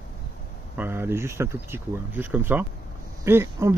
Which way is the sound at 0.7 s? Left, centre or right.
Centre.